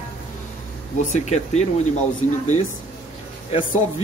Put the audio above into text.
Você quer ter um animalzinho desse? É só vir.